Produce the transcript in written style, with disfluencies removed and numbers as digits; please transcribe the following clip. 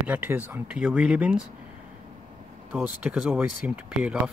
Letters onto your wheelie bins. Those stickers always seem to peel off.